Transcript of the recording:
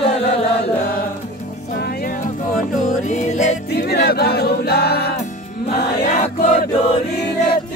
मायाको डोरीले तिमीलाई बाँधौला, मायाको डोरीले।